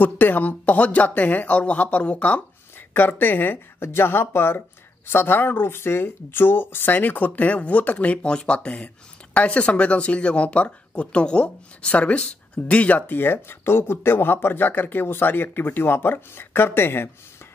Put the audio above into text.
कुत्ते हम पहुंच जाते हैं और वहां पर वो काम करते हैं जहां पर साधारण रूप से जो सैनिक होते हैं वो तक नहीं पहुंच पाते हैं। ऐसे संवेदनशील जगहों पर कुत्तों को सर्विस दी जाती है, तो वो कुत्ते वहां पर जा करके वो सारी एक्टिविटी वहां पर करते हैं।